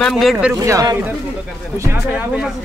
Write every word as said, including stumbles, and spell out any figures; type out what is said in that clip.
Ma'am gate पे रुक जाओ।